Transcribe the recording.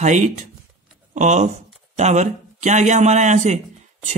Height of tower क्या आ गया हमारा यहाँ से?